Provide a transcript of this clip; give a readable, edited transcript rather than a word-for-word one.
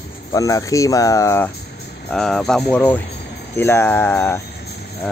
Còn khi mà vào mùa rồi thì là.